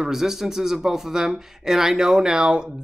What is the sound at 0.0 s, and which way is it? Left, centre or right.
Speech, centre.